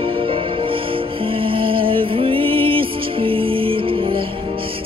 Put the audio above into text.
Every street light.